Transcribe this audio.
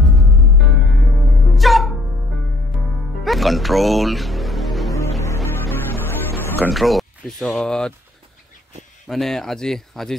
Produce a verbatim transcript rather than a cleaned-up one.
Control. Control. পিছত মানে আজি আজি।